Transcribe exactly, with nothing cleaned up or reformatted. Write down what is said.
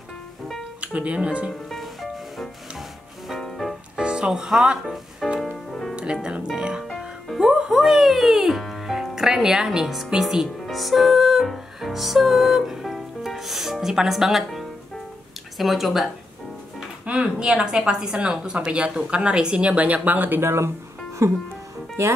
Gedean gak sih? So hot. Kita lihat dalamnya ya. Wuhui. Keren ya nih, squishy. Sup, sup. Masih panas banget. Saya mau coba. Hmm, ini anak saya pasti seneng tuh sampai jatuh karena resinnya banyak banget di dalam. Ya.